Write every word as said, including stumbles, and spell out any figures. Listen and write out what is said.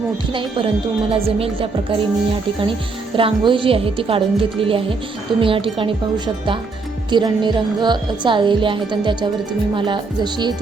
मोठी नाही, परंतु मला जमेल त्या प्रकारे मी या ठिकाणी रांगोळी जी आहे ती काढून घेतलेली आहे. तुम्ही या ठिकाणी पाहू शकता, किरणने रंग चाळलेले आहेत आणि त्याच्यावरती मी मला जशी येते.